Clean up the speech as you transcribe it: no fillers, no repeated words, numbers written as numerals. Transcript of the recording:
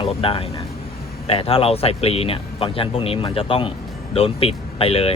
รถได้นะ แต่ถ้าเราใส่ pre เนี่ยฟังก์ชันพวกนี้มันจะต้องโดนปิดไปเลย